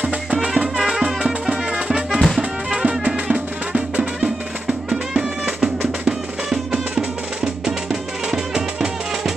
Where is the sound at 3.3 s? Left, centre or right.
Right.